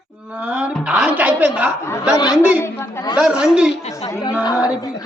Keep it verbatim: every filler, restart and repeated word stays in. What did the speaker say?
నాడి అంటే అయిపోయిందా? దాని రండి, దాని రండి. నాడి బిడ్డ.